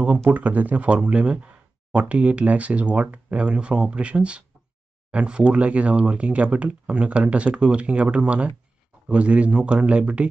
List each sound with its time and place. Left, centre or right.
0.3 s speech: right